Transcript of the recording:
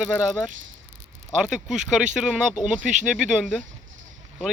Beraber. Artık kuş karıştırdı mı ne yaptı? Onun peşine bir döndü. Sonra